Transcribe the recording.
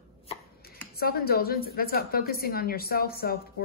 Self-indulgence, that's about focusing on yourself, self-worth.